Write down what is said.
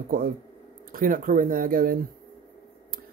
I've got a clean-up crew in there going.